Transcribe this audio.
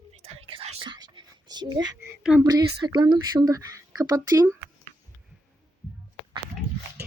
Evet arkadaşlar. Şimdi ben buraya saklandım. Şunu da kapatayım.